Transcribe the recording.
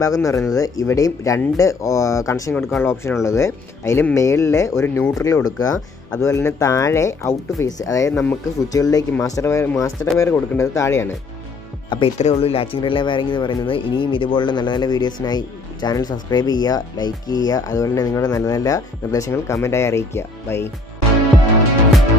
ഭാഗം എന്ന് പറയുന്നത് ഇവിടെയും രണ്ട് കണക്ഷൻ കൊടുക്കാനുള്ള ഓപ്ഷൻ ഉള്ളത്. അതിൽ മേളിൽ ഒരു ന്യൂട്രൽ കൊടുക്കുക, അതുപോലെ തന്നെ താഴെ ഔട്ട് ഫേസ്, അതായത് നമുക്ക് സ്വിച്ചുകളിലേക്ക് മാസ്റ്റർ വയർ കൊടുക്കേണ്ടത് താഴെയാണ്. അപ്പോൾ ഇത്രയേ ഉള്ളൂ latching relay wiring എന്ന് പറയുന്നത്. ഇനിയും ഇതുപോലുള്ള നല്ല നല്ല വീഡിയോസിനായി ചാനൽ സബ്സ്ക്രൈബ് ചെയ്യുക, ലൈക്ക് ചെയ്യുക, അതുപോലെ തന്നെ നിങ്ങളുടെ നല്ല നല്ല നിർദ്ദേശങ്ങൾ കമൻറ്റായി അറിയിക്കുക. ബൈ.